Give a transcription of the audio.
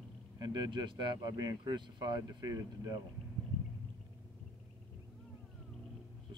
And did just that by being crucified, defeated the devil. So